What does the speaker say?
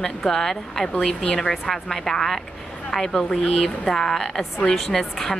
good. I believe the universe has my back. I believe that a solution is coming.